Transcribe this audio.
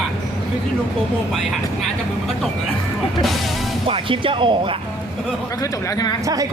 ไม่ขึ้นลงโปรโมทไปอ่ะงานจะมือมันก็จบแล้วนะ กว่าคลิปจะออกอ่ะ ก็คือจบแล้วใช่ไหม ใช่。